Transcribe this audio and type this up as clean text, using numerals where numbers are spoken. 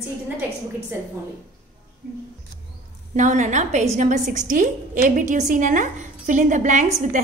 See it in the textbook itself only. Now Nana, page number 60, A bit you see Nana, fill in the blanks with the